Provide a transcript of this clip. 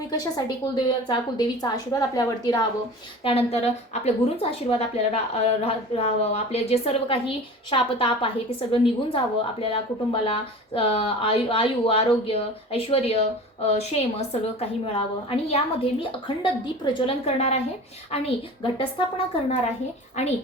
कशासाठी? कुलदेवाचा, कुलदेवीचा आशीर्वाद आपल्यावरती राहावं, त्यानंतर आपल्या गुरूंचा आशीर्वाद आपल्याला राहावं, आपले जे सर्व काही शापताप आहे ते सगळं निघून जावं, आपल्याला कुटुंबाला आयु, आरोग्य, ऐश्वर, क्षेम सगळं काही मिळावं. आणि यामध्ये मी अखंड दीप प्रज्वलन करणार आहे आणि घटस्थापना करणार आहे आणि.